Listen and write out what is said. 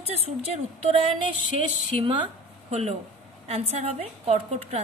হচ্ছে সূর্যের উত্তরায়ণের শেষ সীমা হলো, অ্যান্সার হবে কর্কটক্রান্তি।